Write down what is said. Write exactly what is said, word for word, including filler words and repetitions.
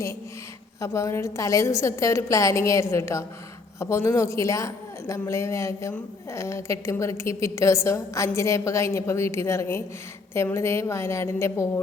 അപ്പോൾ അവനൊരു തലേ ദിവസത്തെ ഒരു പ്ലാനിങ് ആയിരുന്നു കേട്ടോ. അപ്പോൾ ഒന്നും നോക്കിയില്ല, നമ്മൾ വേഗം കെട്ടിയും പെറുക്കി പിറ്റേ ദിവസം അഞ്ചരയായപ്പോൾ കഴിഞ്ഞപ്പോൾ വീട്ടിൽ നിന്ന് ഇറങ്ങി. നമ്മളിതേ വയനാടിന്റെ ബോ.